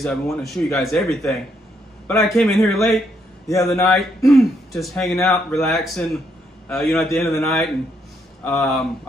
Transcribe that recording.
I've been wanting to show you guys everything. But I came in here late the other night, just hanging out, relaxing, you know, at the end of the night, and I